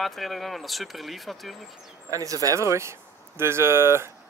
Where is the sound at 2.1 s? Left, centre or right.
Right.